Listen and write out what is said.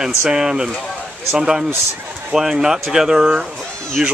And sand, and sometimes playing not together, usually.